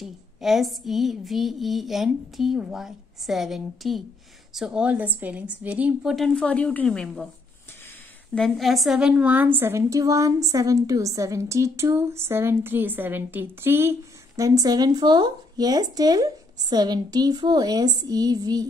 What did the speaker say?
S-E-V-E-N-T-Y, 70. So all the spellings very important for you to remember. Then S71, 71, 72, 72, 73, 73. Then 74, yes, till 74, S-E-V-E.